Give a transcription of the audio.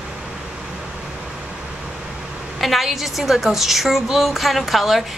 And now you just need like a true blue kind of color.